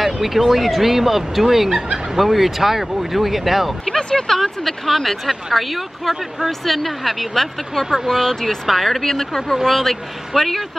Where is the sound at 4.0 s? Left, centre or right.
Left.